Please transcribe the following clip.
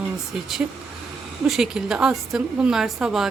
Olması için bu şekilde astım. Bunlar sabaha